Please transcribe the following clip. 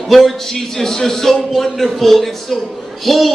Lord Jesus, you're so wonderful and so holy.